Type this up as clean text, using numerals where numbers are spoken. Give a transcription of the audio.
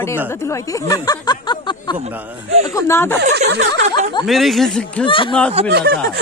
Kumna. Da ti luai ti. Kumna. Kumna ta. Merry Christmas mi la ta.